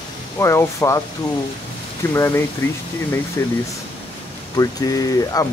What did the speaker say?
Bom, é um fato que não é nem triste nem feliz, porque há